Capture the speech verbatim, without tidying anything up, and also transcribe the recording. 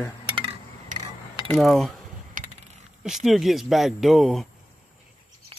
You know, it still gets back door.